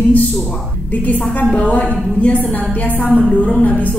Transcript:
Su'a. Dikisahkan bahwa ibunya senantiasa mendorong Nabi